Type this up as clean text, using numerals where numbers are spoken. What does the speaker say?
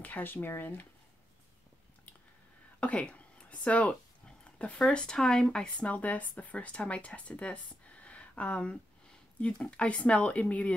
Cashmeran. Okay, so the first time I smelled this, the first time I tested this, I smell